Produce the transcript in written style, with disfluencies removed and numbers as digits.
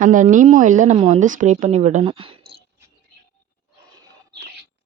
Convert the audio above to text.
அந்த நீம் ஆயில் தான் நம்ம வந்து ஸ்ப்ரே பண்ணி விடணும்.